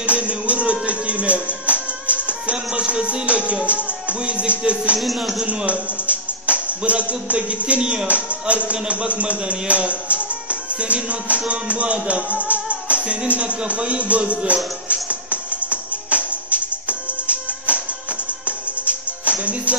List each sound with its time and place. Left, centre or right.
0.0 s music: right
4.9 s speech: centre
5.5 s speech: right
13.3 s music: right